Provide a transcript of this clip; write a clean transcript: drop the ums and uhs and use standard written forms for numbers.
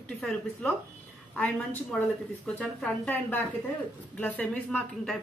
55 రూపీస్లో అండ్ మంచి మోడల్ అయితే తీసుకొచ్చాను. Front and back అయితే ఇట్లా semis marking type.